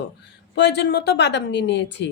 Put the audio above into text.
প্রয়োজন মতো বাদাম নিয়ে নিয়েছি।